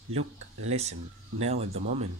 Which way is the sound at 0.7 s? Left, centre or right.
Right.